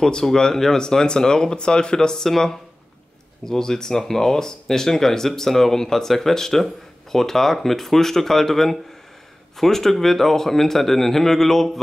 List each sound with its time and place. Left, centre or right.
0.0 s speech: centre